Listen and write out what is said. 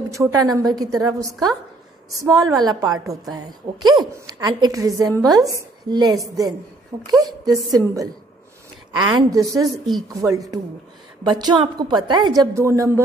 छोटा नंबर की तरफ उसका स्मॉल वाला पार्ट होता है। Okay, and it resembles less than. Okay, this symbol, and this is equal to. बच्चों आपको पता है जब दो नंबर